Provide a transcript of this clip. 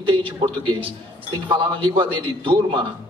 Entende português. Você tem que falar na língua dele, durma.